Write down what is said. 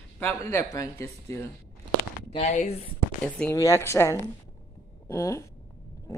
Prank mi did a prank yuh still. Guys, yuh see reaction?